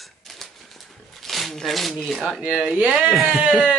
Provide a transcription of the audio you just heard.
Very neat, aren't you? Yeah!